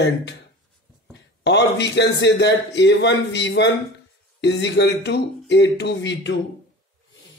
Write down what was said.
Or we can say that A1 V1 is equal to A2 V2.